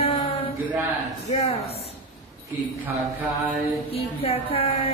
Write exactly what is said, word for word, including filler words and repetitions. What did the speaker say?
Grass. Grass. Ki kakai. Ki kakai.